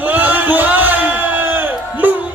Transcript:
Ơi. Mưng.